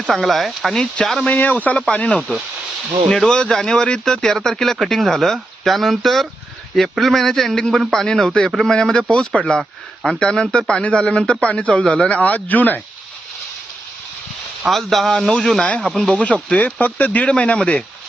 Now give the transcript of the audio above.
चांगला आहे आणि 4 महिने या उसाला पाणी नव्हतं. निडवळ जानेवारीत 13 तारखेला कटिंग झालं. त्यानंतर एप्रिल महिन्याच्या एंडिंग पण पाणी नव्हतं. एप्रिल महिन्यामध्ये पाऊस पडला आणि त्यानंतर पाणी झाल्यानंतर पाणी चालू झालं आणि आज जून आहे, आज 10-9 जून आहे. आपण बघू शकतोय, फक्त 1.5 महिन्यामध्ये.